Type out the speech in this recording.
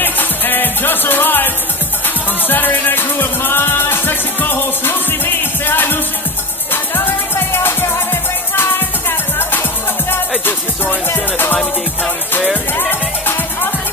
And just arrived from Saturday Night Groove with my sexy co-host, Lucy B. Say hi, Lucy. Hello, everybody out there having a great time. We got a lot of things coming up. Hey, Jesse Sorensen at the Miami-Dade County Fair. And also,